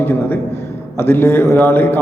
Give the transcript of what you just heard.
അതിൽ ഒരാൾ.